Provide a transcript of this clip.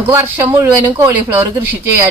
നമുക്ക് വർഷം മുഴുവനും കോളിഫ്ലവർ കൃഷി ചെയ്യാം.